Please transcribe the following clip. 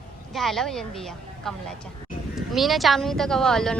घ्यायला पाहिजे बिया कमलाच्या. मी ना चानू इथं कवा आलो.